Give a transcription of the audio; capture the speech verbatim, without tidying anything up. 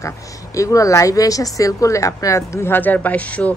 এগুলো লাইভে এসে সেল করলে আপনারা দুই হাজার বাইশশো।